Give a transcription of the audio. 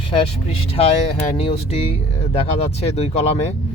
শেষ পৃষ্ঠায় নিউজটি দেখা যাচ্ছে দুই কলামে।